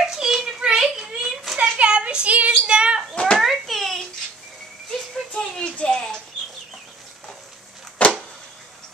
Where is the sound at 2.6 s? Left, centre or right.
Right.